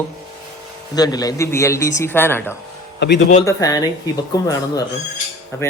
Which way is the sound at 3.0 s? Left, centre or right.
Left.